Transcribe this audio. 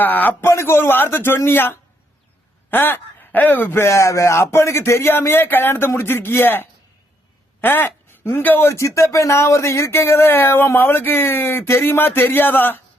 அப்பனுக்கு ஒரு வார்த்தை சொன்னியா? அப்பனுக்கு தெரியாமையே கல்யாணத்தை முடிச்சிருக்கிய. இங்க ஒரு சித்தப்ப நான் ஒருத்தன் இருக்கேங்கிறத உன் மவளுக்கு தெரியுமா தெரியாதா?